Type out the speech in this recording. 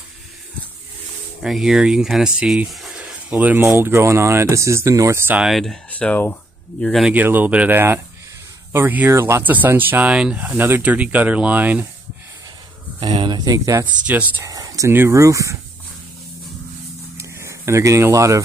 Right here, you can kind of see a little bit of mold growing on it. This is the north side, so you're going to get a little bit of that. Over here, lots of sunshine, another dirty gutter line. And I think that's just, it's a new roof. And they're getting a lot of